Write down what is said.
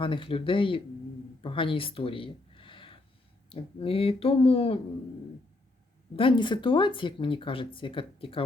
Поганих людей, погані історії. І тому в даній ситуації, як мені кажеться, яка